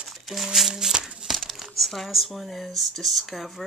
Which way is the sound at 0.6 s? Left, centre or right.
Centre.